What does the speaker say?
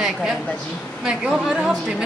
मैं क्या हर हफ्ते में।